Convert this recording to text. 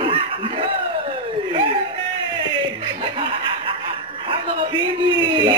Hey! Ang mga baby!